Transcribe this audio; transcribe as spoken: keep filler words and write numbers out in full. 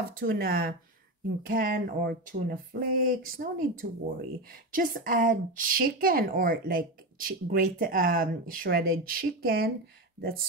Tuna in can or tuna flakes, no need to worry. Just add chicken or like great um, shredded chicken. That's